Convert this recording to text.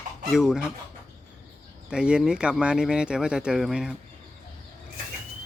อยู่นะครับ แต่เย็นนี้กลับมานี่ไม่แน่ใจว่าจะเจอไหมนะครับ